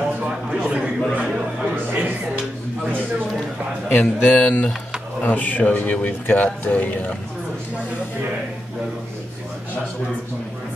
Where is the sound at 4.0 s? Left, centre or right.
Left.